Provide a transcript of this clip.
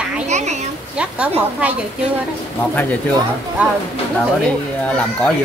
Giấc cỡ 1-2 giờ trưa đó. 1-2 giờ trưa hả? Ờ. Là có đi làm cỏ gì?